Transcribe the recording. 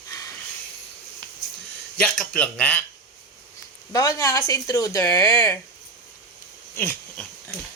Yakap lang nga. Bawal nga kasi intruder.